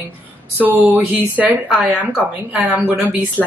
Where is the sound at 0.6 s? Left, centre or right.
Right.